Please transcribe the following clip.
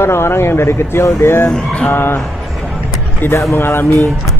Orang-orang yang dari kecil dia tidak mengalami.